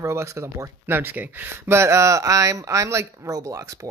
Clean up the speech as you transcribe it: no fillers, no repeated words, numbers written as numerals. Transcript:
Robux because I'm poor. No, I'm just kidding. But I'm like Roblox poor.